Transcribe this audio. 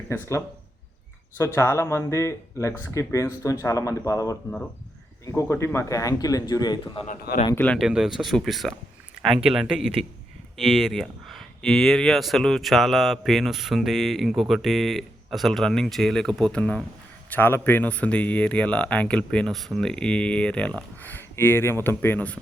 Fitness club. So చాలామంది లెగ్స్కి పెయిన్స్తో చాలామంది బాధపడుతున్నారు. ఇంకొకటి మాకు యాంకిల్ ఇంజురీ అవుతుంది అని అంటున్నారు. యాంకిల్ అంటే ఏందో తెలుసా? చూపిస్తా. యాంకిల్ అంటే ఇది, ఈ ఏరియా. ఈ ఏరియా అసలు చాలా పెయిన్ వస్తుంది. ఇంకొకటి అసలు రన్నింగ్ చేయలేకపోతున్నాం, చాలా పెయిన్ వస్తుంది ఈ ఏరియాలో. యాంకిల్ పెయిన్ వస్తుంది ఈ ఏరియాలో, ఈ ఏరియా మొత్తం పెయిన్ వస్తుంది.